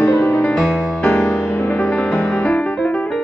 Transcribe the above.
(no speech)